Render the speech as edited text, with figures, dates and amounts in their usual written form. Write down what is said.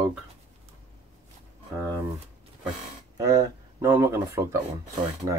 No, I'm not going to flog that one. Sorry, no.